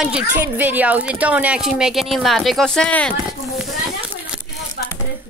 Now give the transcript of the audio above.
Kid videos that don't actually make any logical sense. Como Ucrania fue el último.